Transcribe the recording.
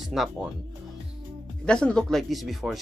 Snap-on. It doesn't look like this before.